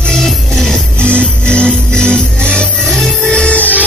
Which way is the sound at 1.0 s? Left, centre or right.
Left.